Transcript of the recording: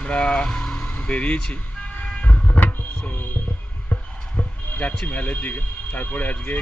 আমরা বেরিয়েছি, সো যাচ্ছি ম্যালের দিকে। তারপরে আজকে